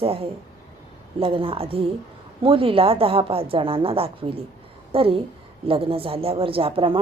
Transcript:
आहे. लग्नाआधी मुलीला 10-5 जणांना दाखविली तरी लग्न झाल्यावर ज्याप्रमाणे.